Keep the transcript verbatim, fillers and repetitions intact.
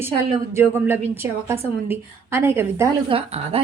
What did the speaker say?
విదేశాల్లో ఉద్యోగం లభించే అవకాశం ఉంది. అనేక విధాలుగా ఆదాయం.